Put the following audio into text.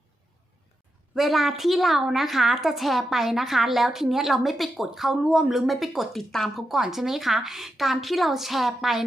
เวลาที่เรานะคะจะแชร์ไปนะคะ แล้วทีเนี้ยเราไม่ไปกดเข้าร่วมหรือไม่ไปกดติดตามเขาก่อนใช่ไหมคะ การที่เราแชร์ไป